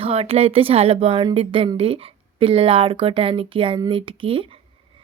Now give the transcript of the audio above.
Hotel అయితే చాలా బాగుండిద్దండి, పిల్లలు ఆడుకోవటానికి అన్నిటికీ.